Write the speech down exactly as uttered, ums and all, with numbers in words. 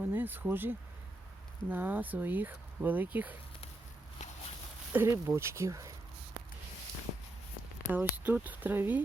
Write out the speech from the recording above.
Вони схожі на своїх великих грибочків. А ось тут в траві.